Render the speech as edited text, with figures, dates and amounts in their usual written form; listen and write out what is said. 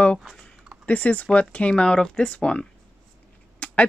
This is what came out of this one. I